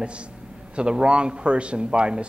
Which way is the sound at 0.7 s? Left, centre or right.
Right.